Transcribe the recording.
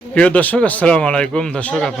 প্রিয় দর্শক, আসসালামু আলাইকুম। দর্শক,